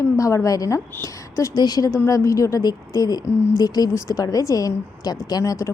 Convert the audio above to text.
ভাবার বাইরে না। তো সেটা তোমরা ভিডিওটা দেখলেই বুঝতে পারবে যে কেন এতটা।